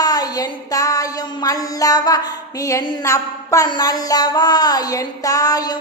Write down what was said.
என் தாயும் அல்லவா, நீ என் அப்பன் அல்லவா, என் தாயும்.